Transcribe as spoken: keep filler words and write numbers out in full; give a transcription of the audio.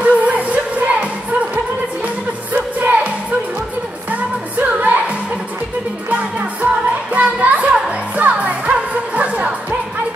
누구의 축제 서로 편안하지 않은 것이 숙제 소리 못 지르는 사람은 술래 다 같이 빙글빙글 강강 설레 강강 설레 설레 함성 터져. 메아리.